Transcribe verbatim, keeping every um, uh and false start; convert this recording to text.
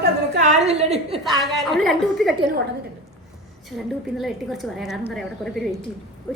നിനക്ക് ആരുമില്ലടി താങ്ങാൻ. അവള് രണ്ട് കുപ്പി കെട്ടിയാണ് കൊണ്ടുവന്നിട്ടുണ്ട്. പക്ഷെ രണ്ട് കുപ്പി എന്നുള്ള വെട്ടി കുറച്ച് പറയാം, കാരണം പറയാം അവിടെ കുറേ പേര് വെയിറ്റ് ചെയ്യും.